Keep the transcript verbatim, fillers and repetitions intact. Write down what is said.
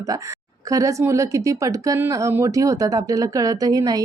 खरंच मुलं किती पटकन मोठी होतात, आपल्याला कळतही नाही.